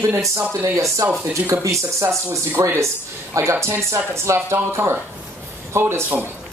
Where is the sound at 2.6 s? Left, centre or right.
Right.